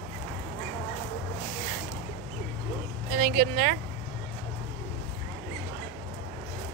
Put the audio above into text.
Anything good in there?